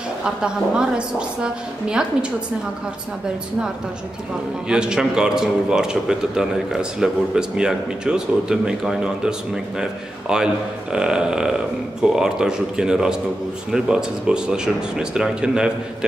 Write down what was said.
Արտահանման ռեսուրսը միակ միջոցն է հանքարդյունաբերությունը արտարժույթի պահպանման։ Ես չեմ կարծում, որ վարչապետը դա ներկայացրել է որպես միակ միջոց, որովհետև մենք այնուհանդերձ ունենք նաև այլ արտարժույթ գեներացնող ուղղություններ, բացի զբոսաշրջությունից, դրանք են նաև։